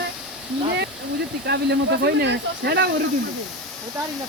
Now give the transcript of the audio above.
বুঝেছি কাবিলের মতো কই না সেটা ওরে তুলি। ওটারই না।